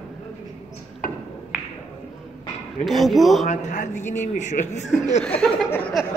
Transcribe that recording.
بابا. راحت‌تر دیگه نمی‌شد.